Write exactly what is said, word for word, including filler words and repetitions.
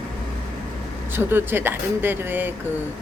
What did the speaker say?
저도 제 나름대로의 그.